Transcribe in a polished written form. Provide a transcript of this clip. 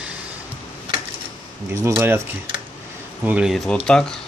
Гнездо зарядки выглядит вот так.